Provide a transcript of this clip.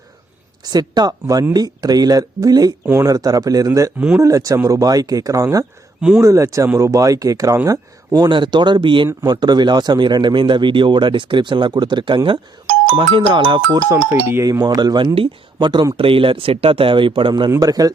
செட்டா வண்டி ட்ரெய்லர் விலை ஓனர் தரப்பிலிருந்து 3 லட்சம் ரூபாய் கேட்குறாங்க. 3 லட்சம் ரூபாய் கேட்குறாங்க. ஓனர் தொடர்பு எண் மற்றும் விலாசம் இரண்டுமே இந்த வீடியோவோட டிஸ்கிரிப்ஷனில் கொடுத்துருக்காங்க. மஹேந்திராவில் 475 DI model வண்டி மற்றும் ட்ரெய்லர் செட்டாக தேவைப்படும் நண்பர்கள்.